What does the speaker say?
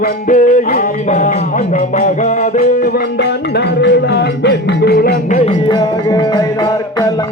வந்து அந்த மகாதேவன் தன் அருளால் பெண் குழந்தையாக.